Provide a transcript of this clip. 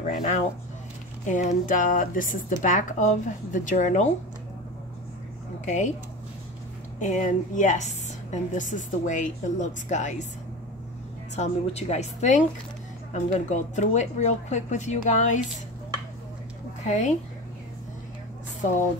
Ran out. And this is the back of the journal. Okay. And yes, and this is the way it looks, guys. Tell me what you guys think. I'm going to go through it real quick with you guys. Okay. So